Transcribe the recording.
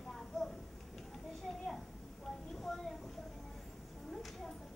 അത് ശരിയാ. വഴി പോലെ നമുക്കങ്ങനെ ഒന്നും ചെയ്യാൻ പറ്റില്ല.